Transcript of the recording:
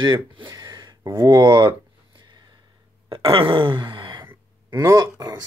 Вот. Но.